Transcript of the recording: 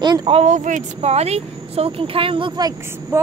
And all over its body, so it can kind of look like